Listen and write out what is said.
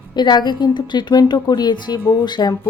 এর আগে কিন্তু ট্রিটমেন্টও করিয়েছি, বহু শ্যাম্পু।